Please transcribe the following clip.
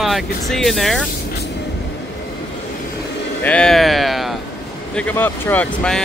I can see in there. Yeah. Pick 'em up trucks, man.